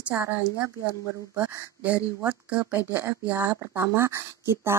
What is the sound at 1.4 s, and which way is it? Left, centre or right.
Speech, centre.